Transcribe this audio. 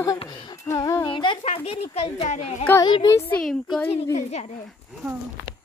हाँ। लीडर्स आगे निकल जा रहे हैं. कल भी सेम, कल भी. पीछे निकल जा रहे हैं. हाँ.